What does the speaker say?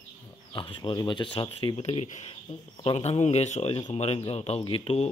Harus keluarin budget 100.000, tapi kurang tanggung guys, soalnya kemarin kalau tahu gitu.